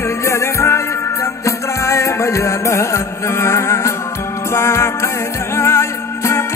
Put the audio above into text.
เยื่อใยจำจะไกลมาเยือนบ้านนา ฝากให้ใจ